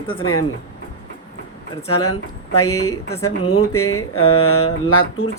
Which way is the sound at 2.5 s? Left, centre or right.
Left.